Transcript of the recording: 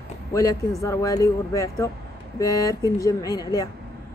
ولكن الزروالي ورباعته باركين مجمعين عليها.